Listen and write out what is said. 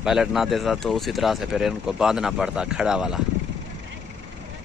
Pilot ना देता तो उसी तरह से फिर इनको बांधना पड़ता खड़ा वाला।